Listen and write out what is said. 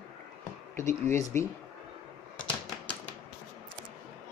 to the USB.